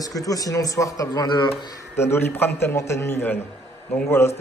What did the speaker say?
Que toi, sinon le soir, t'as besoin d'un Doliprane tellement t'as une migraine. Donc voilà, c'était